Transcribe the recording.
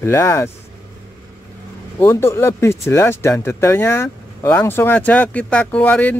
Untuk lebih jelas dan detailnya, langsung aja kita keluarin